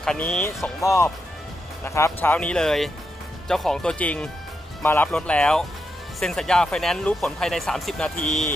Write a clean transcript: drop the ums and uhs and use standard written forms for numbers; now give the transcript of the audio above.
คันนี้ส่งมอบ นะครับเช้านี้เลยเจ้าของตัวจริง มารับรถแล้วเซ็นสัญญาไฟแนนซ์รู้ผลภายใน 30 นาที